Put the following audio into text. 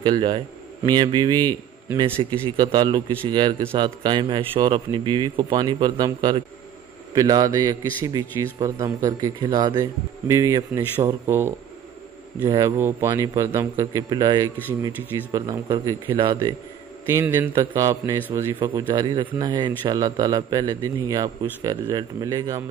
निकल जाए। मियाँ बीवी में से किसी का ताल्लुक़ किसी गैर के साथ कायम है, शौहर अपनी बीवी को पानी पर दम कर पिला दे या किसी भी चीज़ पर दम करके खिला दे। बीवी अपने शौहर को जो है वो पानी पर दम करके पिलाए, किसी मीठी चीज़ पर दम करके खिला दे। 3 दिन तक आपने इस वजीफ़ा को जारी रखना है। इंशाअल्लाह ताला पहले दिन ही आपको इसका रिज़ल्ट मिलेगा।